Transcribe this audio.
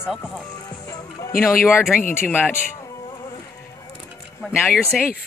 Alcohol. You know, you are drinking too much. Now you're safe.